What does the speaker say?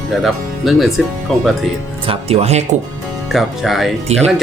ระดับ1 ใน 10ของประเทศ ครับที่ว่าแหกคุก ครับใช่ ที่ กำลัง